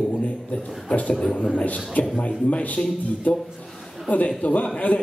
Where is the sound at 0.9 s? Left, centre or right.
Left.